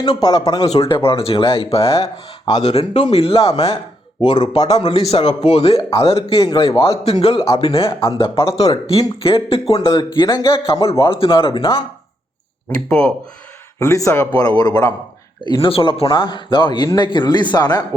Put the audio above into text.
இன்னும் பல படங்கள் சொல்லிட்டே போகலான்னு வச்சுங்களேன். இப்போ அது ரெண்டும் இல்லாமல் ஒரு படம் ரிலீஸ் ஆக போது, அதற்கு எங்களை வாழ்த்துங்கள் அப்படின்னு அந்த படத்தோட டீம் கேட்டுக்கொண்டதற்கு இணங்க கமல் வாழ்த்தினார் அப்படின்னா, இப்போது ரிலீஸ் ஆக போகிற ஒரு படம், இன்னும் சொல்லப்போனால் இதோ இன்னைக்கு ரிலீஸ் ஆன.